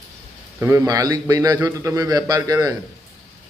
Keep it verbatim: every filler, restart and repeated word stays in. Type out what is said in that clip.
તમે માલિક બન્યા છો તો તમે વેપાર કરે.